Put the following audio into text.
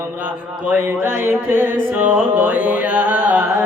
তোমরা কই যাইতেছ লইয়া?